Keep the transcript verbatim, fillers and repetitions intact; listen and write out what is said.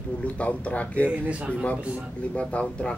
Sepuluh tahun terakhir, Ini sangat lima puluh lima tahun terakhir.